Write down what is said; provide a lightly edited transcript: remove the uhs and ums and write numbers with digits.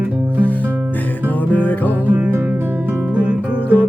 내 맘의 강물 끝없.